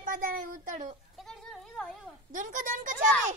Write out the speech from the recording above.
పదని ఊతాడు. దునుకు దునుకు చెర్రీ.